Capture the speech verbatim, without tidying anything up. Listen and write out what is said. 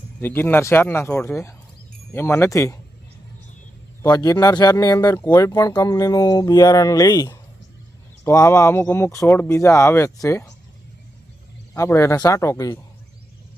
જે ગિરનાર ચારના છોડ છે એમાં નથી. તો આ ગિરનાર ચારની અંદર કોઈ પણ કંપનીનું બિયારણ લઈ તો આવા અમુક અમુક છોડ બીજા આવે જ છે. આપણે એને સાંટો કહીએ.